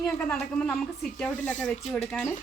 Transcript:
ഒക്കെ നടക്കുമ്പോൾ നമുക്ക് സിറ്റ് ഔട്ടിലൊക്കെ വെച്ച് കൊടുക്കാൻ.